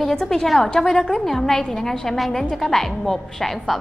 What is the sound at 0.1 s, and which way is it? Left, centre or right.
A woman's voice, centre.